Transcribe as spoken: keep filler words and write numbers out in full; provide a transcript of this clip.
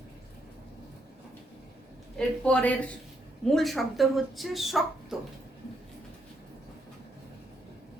এরপরের মূল শব্দ হচ্ছে শক্ত।